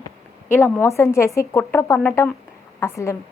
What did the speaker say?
ఇలా మోసం చేసి కుట్ర పన్నటం అసలు.